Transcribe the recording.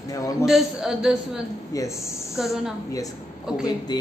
They have almost This one. Yes. Corona. Yes. Okay. COVID.